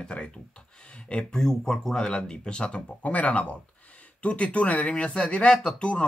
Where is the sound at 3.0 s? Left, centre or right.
Left.